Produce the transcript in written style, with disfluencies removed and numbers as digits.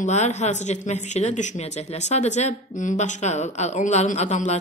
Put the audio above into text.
Onlar harasa getmək fikrinə düşməyəcəklər. Sadəcə başqa onların adamları.